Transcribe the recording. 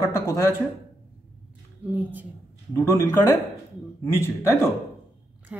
কার্ডটা কোথায় আছে? নিচে। দুটো নীল কার্ডের নিচে, তাই তো? হ্যাঁ।